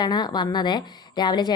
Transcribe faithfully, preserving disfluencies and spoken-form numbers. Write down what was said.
ആണ് വന്നത് രാവിലെ.